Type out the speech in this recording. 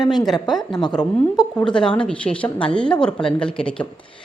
நமக்கு ரொம்ப கூடுதலான விசேஷம், நல்ல ஒரு பலன்கள் கிடைக்கும்.